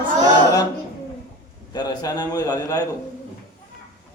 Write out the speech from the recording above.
चला, त्या रसायनामुळे झालेला आहे तो.